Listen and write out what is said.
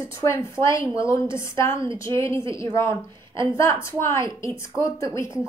A twin flame will understand the journey that you're on, and that's why it's good that we can